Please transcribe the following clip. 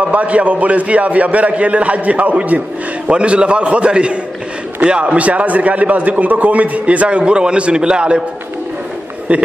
Abbaa kiyyaaf obboleessi kiyyaa fi abbeera kiyya illee hajji haa hojin. Wanni sun lafaan qotani. Yaa mishaaraa sirkaalli baas diqqum tokko miti. Isaa gurgura wanni sun, billaahi aleekum.